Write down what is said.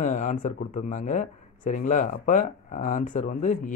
Answer கொடுத்துருந்தாங்க. சரிங்களா? அப்போ ஆன்சர் வந்து